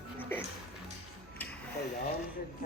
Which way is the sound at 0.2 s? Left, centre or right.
Centre.